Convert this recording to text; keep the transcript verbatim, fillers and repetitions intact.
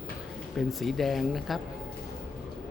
เป็นสีแดงนะครับ